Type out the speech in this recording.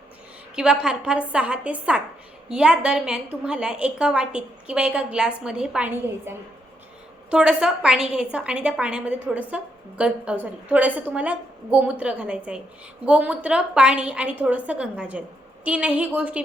किंवा फार फार 6 ते 7 या दरम्यान तुम्हाला एका वाटीत किंवा एका ग्लासमध्ये पाणी घ्यायचं आहे. थोडंसं पाणी घ्यायचं आणि त्या पाण्यामध्ये थोडंसं तुम्हाला गोमूत्र घालायचं आहे. गोमूत्र, पाणी आणि थोडंसं गंगाजल, तीनही गोष्टी.